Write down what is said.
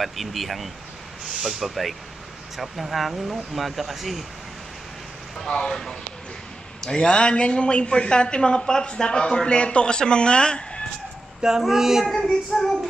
Matindihang pagbabike. Sarap ng hangin, no? Umaga kasi. Ayan, yan yung mga importante, mga paps. Dapat kompleto ka sa mga gamit. Hanggang dito sa loob.